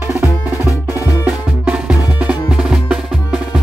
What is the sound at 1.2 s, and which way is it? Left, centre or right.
Music, centre.